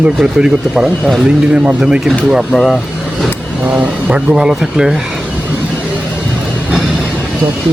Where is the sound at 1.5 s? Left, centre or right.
Centre.